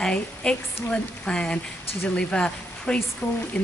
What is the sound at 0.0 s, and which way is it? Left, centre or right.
Speech, centre.